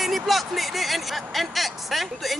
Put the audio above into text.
Ni pula fleet dia NX eh untuk.